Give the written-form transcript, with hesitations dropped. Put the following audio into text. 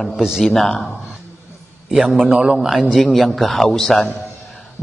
Pezina, yang menolong anjing yang kehausan.